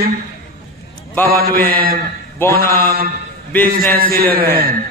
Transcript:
বাবাটুএম বনাম বিজনেস 11।